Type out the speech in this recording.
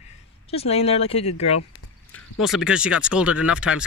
Just laying there like a good girl. Mostly because she got scolded enough times.